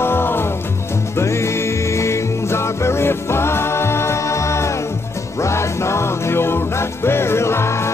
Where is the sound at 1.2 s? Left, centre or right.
Left.